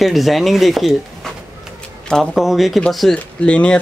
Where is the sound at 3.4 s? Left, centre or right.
Centre.